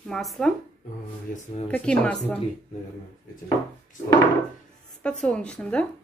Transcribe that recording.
Маслом. Я, наверное, каким маслом? Снутри, наверное, этим кислотой. С подсолнечным, да?